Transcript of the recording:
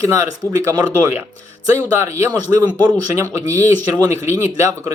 Республіка Мордовія. Цей удар є можливим порушенням однієї з червоних ліній для використання.